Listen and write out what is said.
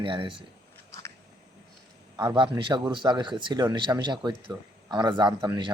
আনেছি। আর বাপ নেশাগ্রস্ত আগে ছিল, নেশা মিশা করতো, আমরা জানতাম নেশা।